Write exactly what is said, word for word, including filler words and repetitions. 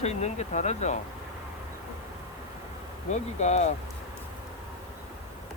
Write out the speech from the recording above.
있는 게 다르죠. 여기가.